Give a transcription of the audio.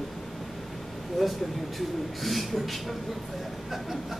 Well, that's been here 2 weeks. We can't move that.